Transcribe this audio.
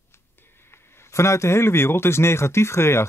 Vanuit de hele wereld is negatief gereageerd.